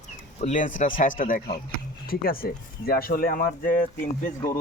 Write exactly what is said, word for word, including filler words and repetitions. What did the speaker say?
লেন্সটা সাইজটা দেখাও, ঠিক আছে? যে আসলে আমার যে তিন পিস গরু।